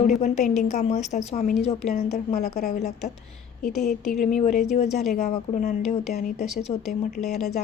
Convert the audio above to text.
एवढी पण पेंडिंग कामं असतात, स्वामींनी झोपल्यानंतर मला करावे लागतात. इथे हे तीळ मी बरेच दिवस झाले गावाकडून आणले होते आणि तसेच होते. म्हटलं याला.